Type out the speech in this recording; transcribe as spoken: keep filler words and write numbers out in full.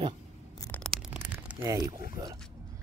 Yeah. There you go, girl.